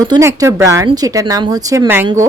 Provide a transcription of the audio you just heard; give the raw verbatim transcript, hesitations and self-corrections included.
নতুন একটা ব্র্যান্ড যেটার নাম হচ্ছে ম্যাঙ্গো।